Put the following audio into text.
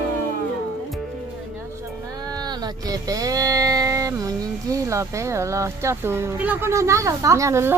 Là chị bé muốn nhìn gì là bé ở là cho tụi nhà.